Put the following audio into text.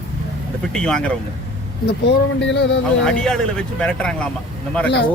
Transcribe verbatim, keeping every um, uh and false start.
அந்த ஃபிட்டிங் வாங்குறவங்க. இந்த போகிற வண்டியெல்லாம் ஏதாவது அவங்க அடியாளுகளை வச்சு மிரட்டுறாங்களாமா இந்த மாதிரி.